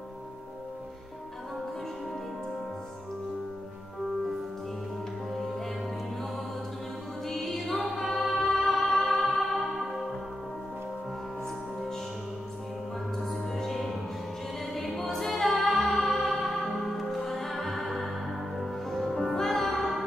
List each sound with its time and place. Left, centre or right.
7.2 s music: centre
13.2 s music: centre
14.7 s choir: centre
15.4 s music: centre